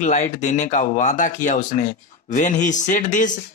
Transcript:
Light देने का वादा किया उसने। When he said this,